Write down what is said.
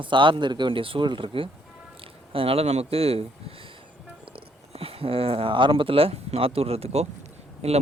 சார்ந்து இருக்க வேண்டிய சூழல் இருக்குது. அதனால் நமக்கு ஆரம்பத்தில் நாற்று விட்றதுக்கோ இல்லை.